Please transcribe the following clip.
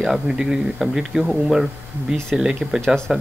आपने degree complete की हो, उम्र 20 से लेकर 50 साल।